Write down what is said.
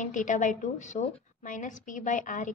Theta by 2, so minus P by R.